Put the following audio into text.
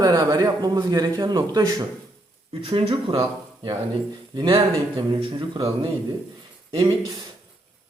Beraber yapmamız gereken nokta şu. Üçüncü kural, yani lineer denklemin üçüncü kuralı neydi? Mx.